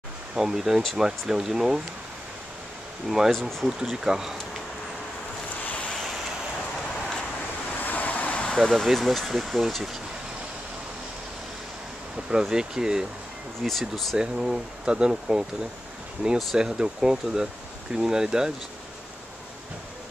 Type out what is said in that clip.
Almirante Marques Leão de novo. E mais um furto de carro. Cada vez mais frequente aqui. Dá pra ver que o vice do Serra não tá dando conta, né? Nem o Serra deu conta da criminalidade.